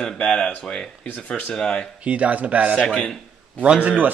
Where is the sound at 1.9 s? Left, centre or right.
Right.